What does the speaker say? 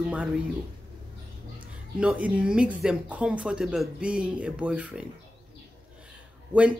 Marry you. No, it makes them comfortable being a boyfriend. When